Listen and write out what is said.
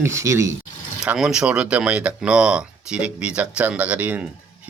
Siri. Kangon sorode mai dakno, chirik bijakchan dagarin.